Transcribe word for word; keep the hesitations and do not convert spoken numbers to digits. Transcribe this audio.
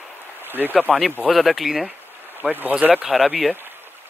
Lake का पानी बहुत ज़्यादा क्लीन है, बट बहुत ज़्यादा खारा भी है।